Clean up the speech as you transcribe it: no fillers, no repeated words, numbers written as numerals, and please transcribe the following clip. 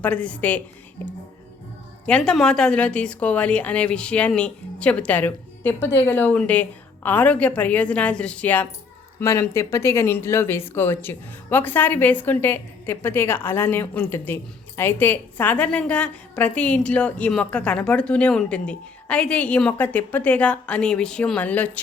సంప్రదిస్తే ఎంత మోతాదులో తీసుకోవాలి అనే విషయాన్ని చెబుతారు. తిప్పతీగలో ఉండే ఆరోగ్య ప్రయోజనాల దృష్ట్యా మనం తిప్పతీగని ఇంటిలో వేసుకోవచ్చు. ఒకసారి వేసుకుంటే తిప్పతీగ అలానే ఉంటుంది. అయితే సాధారణంగా ప్రతి ఇంట్లో ఈ మొక్క కనబడుతూనే ఉంటుంది. అయితే ఈ మొక్క తిప్పతీగ అనే విషయం మనలో